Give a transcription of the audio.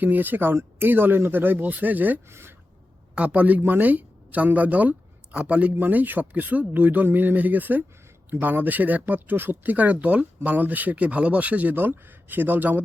নিয়েছে, কারণ এই দলের নেতারাই বলছে যে আপা লীগ মানেই চান্দা দল, আপা লীগ মানেই সব কিছু, দুই দল মিলেমিশে গেছে। বাংলাদেশের একমাত্র সত্যিকারের দল, বাংলাদেশকে ভালোবাসে যে দল, সে দল জামাত।